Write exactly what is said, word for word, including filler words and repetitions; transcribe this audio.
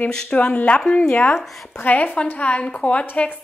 Dem Stirnlappen, ja, präfrontalen Kortex.